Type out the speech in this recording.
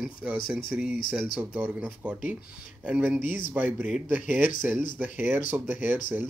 Sensory cells of the organ of Corti, and when these vibrate, the hair cells, the hairs of the hair cells